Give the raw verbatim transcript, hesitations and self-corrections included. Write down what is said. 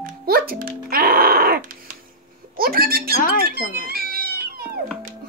What? Ah! How I kill that?